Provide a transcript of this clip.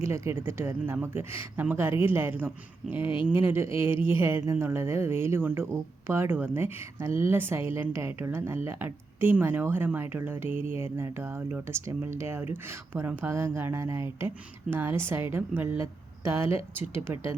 എന്തെങ്കിലുമൊക്കെ എടുത്തിട്ട് വരുന്നു. നമുക്കറിയില്ലായിരുന്നു ഇങ്ങനൊരു ഏരിയ ആയിരുന്നെന്നുള്ളത്. വെയിൽ കൊണ്ട് ഉപ്പാട് വന്ന് നല്ല സൈലന്റായിട്ടുള്ള നല്ല അതിമനോഹരമായിട്ടുള്ള ഒരു ഏരിയ ആയിരുന്നു കേട്ടോ. ആ ലോട്ടസ് ടെമ്പിളിന്റെ ആ ഒരു പുറം ഭാഗം കാണാനായിട്ട് നാല് സൈഡും വെള്ളത്താൽ ചുറ്റപ്പെട്ട.